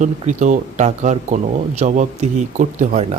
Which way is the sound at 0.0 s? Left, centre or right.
Right.